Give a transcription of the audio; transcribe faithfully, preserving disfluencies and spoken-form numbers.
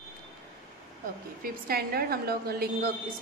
Okay, fifth standard हम लोग लिंग। इस।